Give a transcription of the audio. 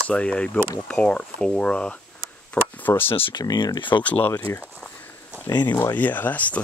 Say a Biltmore Park for a sense of community. Folks love it here. Anyway, yeah, that's the